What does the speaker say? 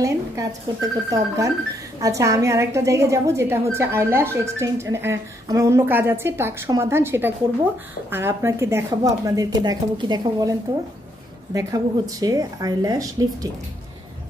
কাজ করতে করতে অজ্ঞান। আচ্ছা, আমি আরেকটা জায়গায় যাব, যেটা হচ্ছে আইল্যাশ এক্সটেনশন। আমার অন্য কাজ আছে, টাক সমাধান, সেটা করব। আর আপনাকে দেখাবো, আপনাদেরকে দেখাবো, কি দেখাবো বলেন তো? দেখাবো হচ্ছে আইল্যাশ লিফটিং।